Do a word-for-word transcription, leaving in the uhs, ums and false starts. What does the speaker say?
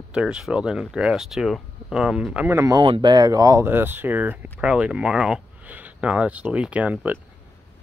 There's filled in with grass too. Um, I'm gonna mow and bag all this here probably tomorrow. Now that's the weekend, but.